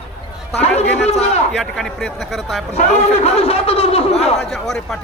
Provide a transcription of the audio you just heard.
ताब्यात घेण्याचा या ठिकाणी प्रयत्न करत आहे. आपण पाहू शकता, बाळराजे आवारे पाटील.